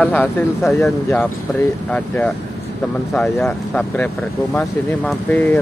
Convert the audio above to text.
Alhasil saya japri ada teman saya, subscriberku, Mas ini mampir.